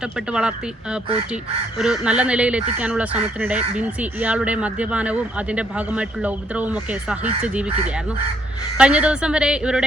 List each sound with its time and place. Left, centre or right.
0.3 s speech: centre
8.8 s speech: centre